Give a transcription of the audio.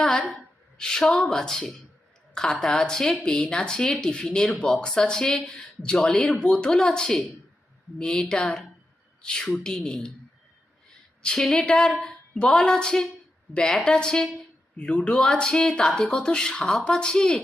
তার সব আছে, খাতা আছে, পেন আছে, টিফিনের বক্স আছে, জলের বোতল আছে। মেয়েটার ছুটি নেই। ছেলেটার বল আছে, ব্যাট আছে, লুডো আছে, তাতে কত সাপ আছে।